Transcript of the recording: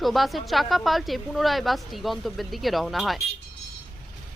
বাসের চাকা পাল্টে পুনরায় বাসটি গন্তব্যের দিকে রওনা হয়।